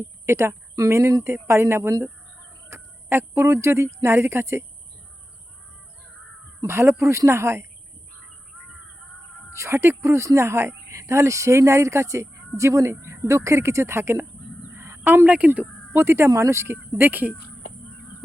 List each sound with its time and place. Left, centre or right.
0.0 s speech: right
6.7 s speech: right
9.6 s speech: right
14.9 s speech: right
15.9 s speech: right